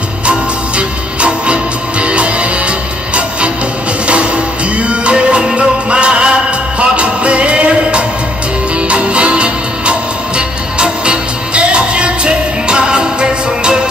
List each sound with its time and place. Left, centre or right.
0.2 s music: right
4.7 s music: right